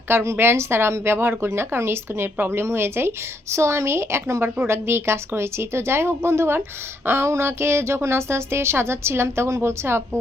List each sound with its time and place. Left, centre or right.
0.1 s a woman's voice: right